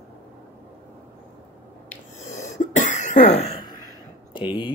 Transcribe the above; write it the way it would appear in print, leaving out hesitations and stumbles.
Taste.